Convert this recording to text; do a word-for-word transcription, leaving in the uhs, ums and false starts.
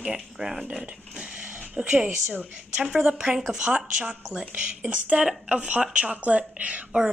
Get grounded. Okay, so time for the prank of hot chocolate. Instead of hot chocolate or